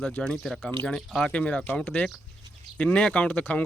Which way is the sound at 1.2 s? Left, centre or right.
Left.